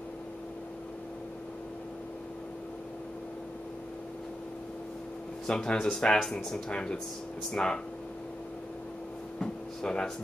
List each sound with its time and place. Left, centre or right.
5.5 s speech: centre
9.4 s air conditioning: centre